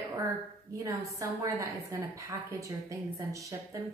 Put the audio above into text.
Or, you know, somewhere that is going to package your things and ship them.